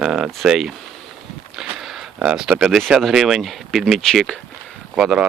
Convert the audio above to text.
Цей 150 гривень підмітчик квадрат.